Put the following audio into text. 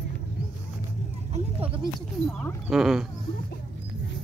Ano to? Gabi mo? Mm.